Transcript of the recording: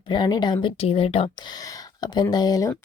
അപ്പോഴാണ് ഇടാൻ പറ്റിയത് കേട്ടോ. അപ്പോൾ എന്തായാലും.